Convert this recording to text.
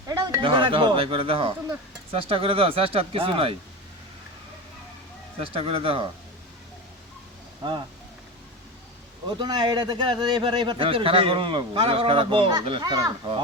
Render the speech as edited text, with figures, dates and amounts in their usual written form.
দেখো দেখো, ট্রাই করে দেখো, চেষ্টা করে দেখো, চেষ্টা কিছু নাই, চেষ্টা করে দেখো। হ্যাঁ, ও তো না, এটা তো গেলা এবার এবার গ্লাস খাড়া করুন লাগবো। খাড়া করুন লাগবো। গ্লাস খাড়া করুন।